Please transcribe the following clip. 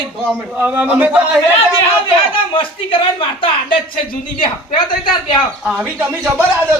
તો અમે તો અલ્યા, બેહો, બેહો, તો મસ્તી કરવાની માર તો આદત છે જૂની. બેહો, બેહો તો તાર બેહો. આવી તમે જબર આદત.